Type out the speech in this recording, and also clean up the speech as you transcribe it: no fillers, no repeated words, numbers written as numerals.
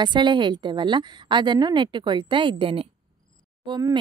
ಬಸಳೆ ಹೇಳ್ತೇವಲ್ಲ, ಅದನ್ನು ನೆಟ್ಟುಕೊಳ್ತಾ ಇದ್ದೇನೆ. ಒಮ್ಮೆ.